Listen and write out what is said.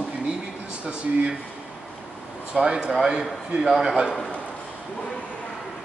Genehmigt ist, dass sie 2, 3, 4 Jahre halten kann.